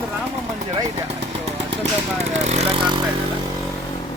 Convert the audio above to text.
ರಾಮ ಮಂದಿರ ಇದೆ. ಇದು ಅಶ್ವತ್ಥ ಗಿಡ ಕಾಣ್ತಾ ಇದೆಯಲ್ಲ.